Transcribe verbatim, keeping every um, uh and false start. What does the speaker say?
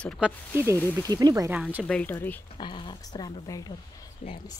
कति धेरै बिक्री पनि भइरहेको हुन्छ बेल्टहरू। कस्तो राम्रो बेल्टहरू, ल हेर्नुहोस्।